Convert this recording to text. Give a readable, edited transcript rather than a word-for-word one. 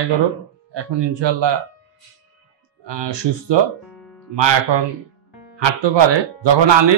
করুক, এখন ইনশাল্লাহ সুস্থ। মা এখন হাঁটতে পারে। যখন আনি।